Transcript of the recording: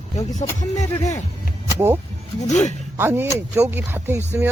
여기서 판매를 해. 뭐? 물을. 아니, 저기 밭에 있으면.